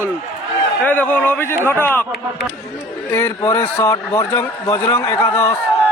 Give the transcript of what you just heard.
এই দেখুন অভিজিৎ ঘটক। এরপরে শট বজরং একাদশ।